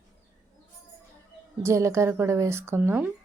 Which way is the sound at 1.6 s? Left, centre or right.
Right.